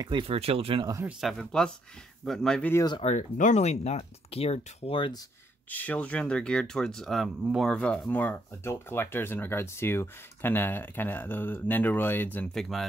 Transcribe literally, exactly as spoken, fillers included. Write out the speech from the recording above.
For children or seven plus, but my videos are normally not geared towards children. They're geared towards um, more of a more adult collectors in regards to kind of kind of the Nendoroids and Figma.